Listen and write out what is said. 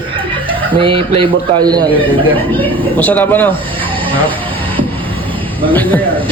May flavor tayo niyan. Masarap ano? Maganda yan.